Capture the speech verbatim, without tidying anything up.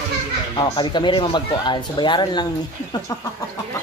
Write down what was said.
Oh, kami kami rin magkuan. So bayaran lang ni.